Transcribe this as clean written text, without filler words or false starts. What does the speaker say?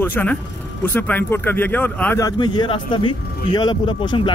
Portion है उसमें prime coat कर दिया गया। और आज में ये रास्ता भी, ये वाला पूरा पोर्शन ब्लैक।